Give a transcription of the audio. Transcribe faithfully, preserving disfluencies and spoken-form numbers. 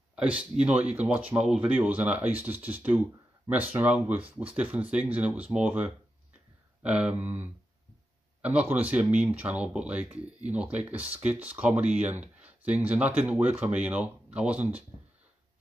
I used, you know, you can watch my old videos, and I, I used to just do messing around with, with different things, and it was more of a, um, I'm not gonna say a meme channel, but like, you know, like a skits, comedy and things, and that didn't work for me, you know. I wasn't